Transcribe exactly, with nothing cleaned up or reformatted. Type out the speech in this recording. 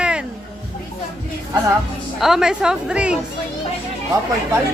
Ano? Oh, may soft drinks. one point five?